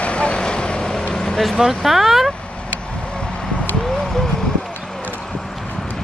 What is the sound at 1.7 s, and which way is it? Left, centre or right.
Speech, centre.